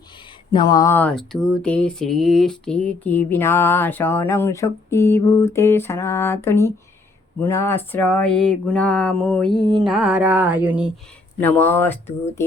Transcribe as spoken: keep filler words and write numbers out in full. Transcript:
নমস্তুতে শ্রীস্থিতি বিনাশনং শক্তিভূতে সনাতনী গুণাশ্রয়ে গুণাময়ী নারায়ণী নমস্তুতে।